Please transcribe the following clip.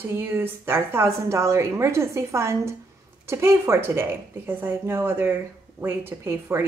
To use our $1,000 emergency fund to pay for today because I have no other way to pay for